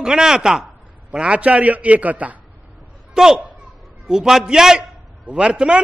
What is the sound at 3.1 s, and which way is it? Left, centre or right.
A man's voice, centre.